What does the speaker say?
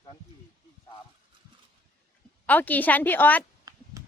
ชั้นที่ 3 เอากี่ชั้นพี่ออส?